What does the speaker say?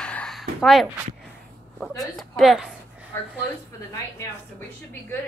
Finally. Those parks are closed for the night now, so we should be good.